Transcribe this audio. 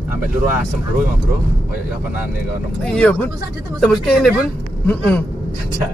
Ambek luru asem, Bro, emang, Bro. Kayak kapanane kono. Iya, Bun. Tembus kene, Bun. Heeh.